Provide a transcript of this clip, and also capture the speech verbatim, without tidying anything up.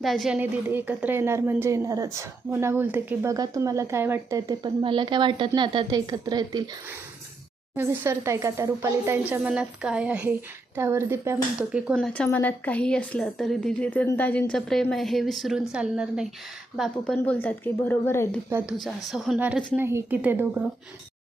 दाजी आणि दीदी एकत्र येणार म्हणजे येणारच. मोना बोलते की बघा तुम्हाला काय वाटतंय ते, पण मला काय वाटत नाही आता ते एकत्र येतील. विसरताय का त्या रुपालीताईंच्या मनात काय आहे? त्यावर दिप्या म्हणतो की कोणाच्या मनात काहीही असलं तरी दिदी आणि दाजींचं प्रेम आहे हे विसरून चालणार नाही. बापू पण बोलतात की बरोबर आहे दिप्या तुझं, असं होणारच नाही की ते दोघं.